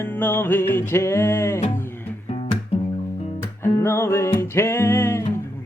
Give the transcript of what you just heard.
Nowy dzień, nowy dzień.